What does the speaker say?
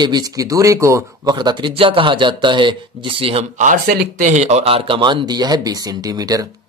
के बीच की दूरी को वक्रता त्रिज्या कहा जाता है, जिसे हम r से लिखते हैं और r का मान दिया है 20 सेंटीमीटर।